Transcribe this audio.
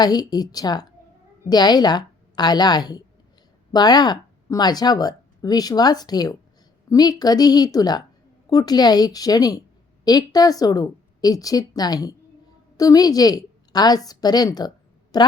काही इच्छा द्यायला आला आहे. बाळा, माझ्यावर विश्वास ठेव. मी कधीही तुला कुठल्याही क्षणी एकटा सोडू इच्छित नाही. तुम्ही जे आजपर्यंत.